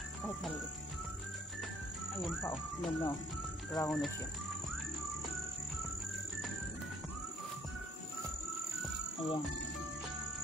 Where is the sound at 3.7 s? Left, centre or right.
Centre.